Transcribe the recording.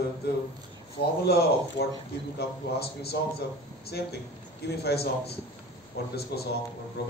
The formula of what people come to ask me songs are same thing. Give me 5 songs, one disco song, one romantic.